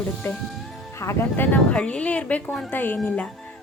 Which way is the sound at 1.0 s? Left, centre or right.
Left.